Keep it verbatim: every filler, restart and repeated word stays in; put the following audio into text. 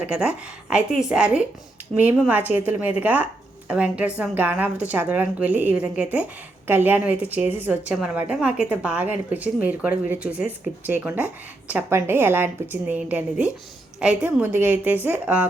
కదా. అయితే ఈసారి మేము మా చేతుల మీదుగా వెంకటేశ్వర స్వామి గానామృతం చదవడానికి వెళ్ళి ఈ విధంగా అయితే కళ్యాణం అయితే చేసేసి వచ్చామన్నమాట. మాకైతే బాగా అనిపించింది. మీరు కూడా వీడియో చూసేసి స్కిప్ చేయకుండా చెప్పండి ఎలా అనిపించింది ఏంటి అనేది. అయితే ముందుగా అయితే.